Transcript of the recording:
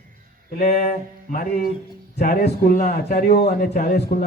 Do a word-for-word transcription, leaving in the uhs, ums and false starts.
એટલે મારી ચારે સ્કૂલના આચાર્યો અને ચારે સ્કૂલના.